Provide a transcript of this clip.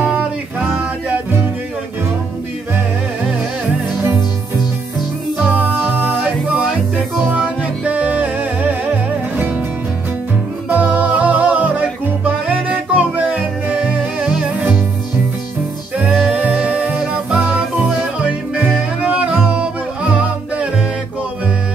Ári ha jaju jey oñondive. Ndaikuaáinte ko añete mborayhúpa erekovéne. Térãpa ambue oiméne orovy'a nde rekove.